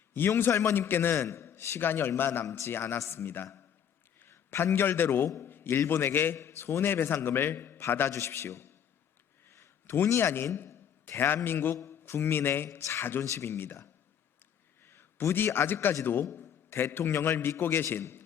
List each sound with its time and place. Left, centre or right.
0.2 s a man's voice: left
1.2 s a man's voice: left
2.5 s a man's voice: left
2.7 s a man's voice: left
5.4 s a sound: left
5.9 s a man's voice: left
9.8 s a man's voice: left
13.2 s speech: left
14.8 s a man's voice: left
16.3 s a sound: left
17.0 s a man's voice: left